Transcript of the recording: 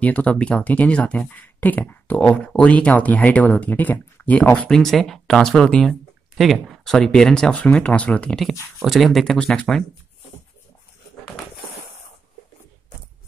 है तो तब भी क्या होती है, चेंजेस आते हैं, ठीक है। तो और ये क्या होती है, हेरिटेबल होती है, ठीक है। ये ऑफस्प्रिंग से ट्रांसफर होती हैं, ठीक है, सॉरी पेरेंट्स से ऑफस्प्रिंग में ट्रांसफर होती है, ठीक है। और चलिए हम देखते हैं कुछ नेक्स्ट पॉइंट।